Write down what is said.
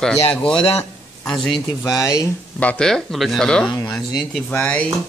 Tá. E agora a gente vai... Bater no liquidificador? Não, a gente vai...